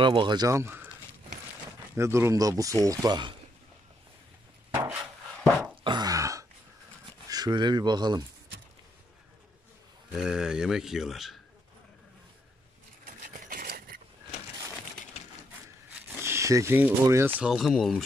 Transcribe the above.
Bakacağım. Ne durumda bu soğukta? Şöyle bir bakalım. Yemek yiyorlar. Kekin oraya salkım olmuş.